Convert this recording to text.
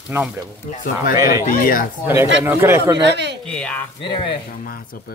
No, hombre, vos. Sopa de tortillas. ¿Crees que no crees con Qué asco. Míreme. Sopa.